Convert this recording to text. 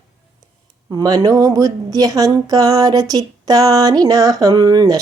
मनोबुद्ध्यहङ्कारचित्तानि नाहं न।